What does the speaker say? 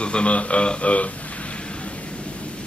Than a